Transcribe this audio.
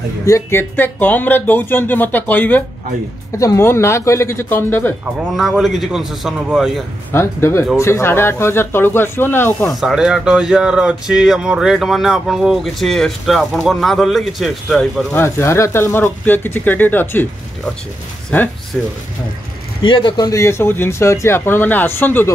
ଇଏ କେତେ କମ୍ରେ ଦଉଛନ୍ତି ମୋତେ କହିବେ? ଆଜ୍ଞା। ଆଚ୍ଛା, ମୋ ନାଁ କହିଲେ କିଛି କମ୍ ଦେବେ? ଆପଣଙ୍କ ନାଁ କହିଲେ କିଛି କନସେସନ୍ ହବ ଆଜ୍ଞା। ହଁ, ଦେବେ। ସେଇ 8,500 ତଳକୁ ଆସିବ ନା ଆଉ କ'ଣ? 8,500 ଅଛି ଆମର ରେଟ୍, ମାନେ ଆପଣଙ୍କୁ କିଛି ଏକ୍ସଟ୍ରା, ଆପଣଙ୍କ ନାଁ ଧରିଲେ କିଛି ଏକ୍ସଟ୍ରା ହେଇପାରିବ। ଆଚ୍ଛା, ଆରେ ତାହେଲେ ମୋର ଟିକେ କିଛି କ୍ରେଡିଟ୍ ଅଛି? ଅଛି। ହେଁ? ସିଓର। ଇଏ ଦେଖନ୍ତୁ, ଇଏ ସବୁ ଜିନିଷ ଅଛି, ଆପଣମାନେ ଆସନ୍ତୁ।